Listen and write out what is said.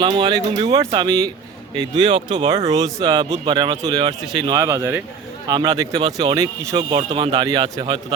আসসালামু আলাইকুম ভিউয়ার্স, আমি এই 2 অক্টোবর রোজ বুধবারে আমরা চলে আসছি সেই নয়াবাজারে। আমরা দেখতে পাচ্ছি অনেক কৃষক বর্তমান দাঁড়িয়ে আছে, হয়তো।